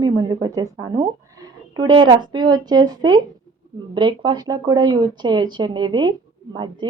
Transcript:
మీ ముందుకు వచ్చేసాను. Today recipe వచ్చేసి బ్రేక్ఫాస్ట్లో కూడా యూజ్ చేయొచ్చండి. ఇది మజ్జిగ.